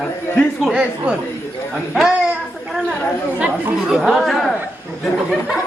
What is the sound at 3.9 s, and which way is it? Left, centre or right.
Speech, centre.